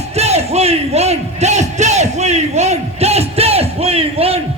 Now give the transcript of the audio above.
Justice! We want justice! We want justice! We want.